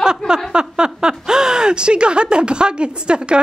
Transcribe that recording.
She got the bucket stuck on.